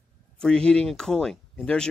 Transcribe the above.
for your heating and cooling. And there's your